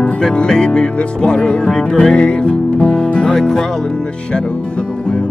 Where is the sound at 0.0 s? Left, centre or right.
Centre.